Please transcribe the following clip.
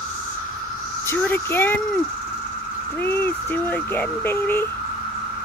Do it again. Please do it again, baby.